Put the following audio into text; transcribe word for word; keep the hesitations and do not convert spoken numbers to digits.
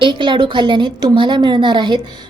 एक लाडू खाल्ल्याने तुम्हाला मिळणार आहेत.